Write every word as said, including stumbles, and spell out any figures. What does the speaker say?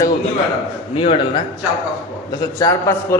New adult. New adult না? চার পাঁচ পর। দর্শক, চার পাঁচ পর।